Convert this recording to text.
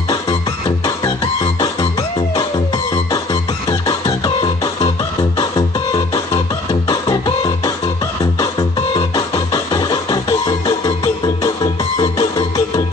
(no speech)